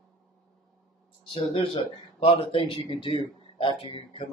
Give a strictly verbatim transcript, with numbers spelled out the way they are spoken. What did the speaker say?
So there's a lot of things you can do after you come.